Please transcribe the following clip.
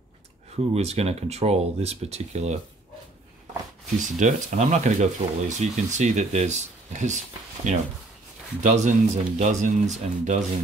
Who is going to control this particular piece of dirt? And I'm not going to go through all these. So you can see that there's you know, dozens and dozens and dozens.